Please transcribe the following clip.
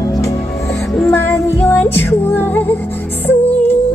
满园春色。